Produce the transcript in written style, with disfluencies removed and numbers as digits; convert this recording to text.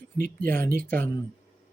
niyyānikaṃ.